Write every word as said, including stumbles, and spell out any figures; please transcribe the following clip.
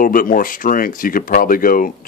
Little bit more strength, you could probably go.